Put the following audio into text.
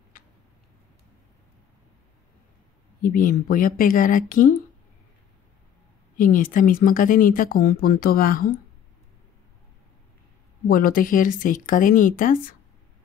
Y bien, voy a pegar aquí en esta misma cadenita con un punto bajo. Vuelvo a tejer 6 cadenitas.